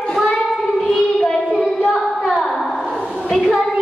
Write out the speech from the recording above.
Why didn't Peter go to the doctor? Because